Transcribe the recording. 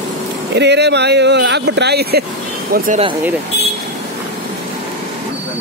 ಇರಿ ಇರಿ, ಹಾಕ್ಬಿಟ್ರಾ ಒಂದ್ಸಲ ಇರಿ.